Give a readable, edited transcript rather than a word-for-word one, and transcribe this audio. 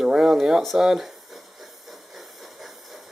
Around the outside.